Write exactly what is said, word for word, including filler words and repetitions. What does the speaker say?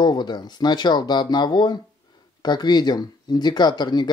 Провода. Сначала до одного. Как видим, индикатор не